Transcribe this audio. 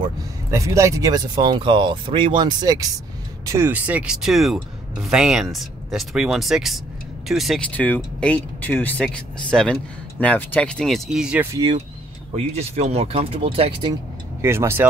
And if you'd like to give us a phone call, 316-262-VANS. That's 316-262-8267. Now, if texting is easier for you, or you just feel more comfortable texting, here's my cell.